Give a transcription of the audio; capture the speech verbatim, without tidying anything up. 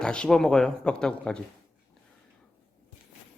다 씹어 먹어요. 뼈다구까지.